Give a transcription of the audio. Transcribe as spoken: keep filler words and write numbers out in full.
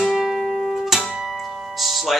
Slightly.